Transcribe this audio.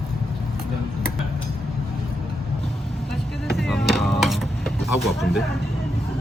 맛있게 드세요. 감사합니다. 아구 아픈데?